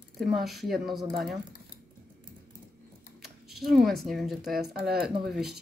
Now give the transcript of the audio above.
Ty masz jedno zadanie. Szczerze mówiąc, nie wiem, gdzie to jest, ale nowy wyścig.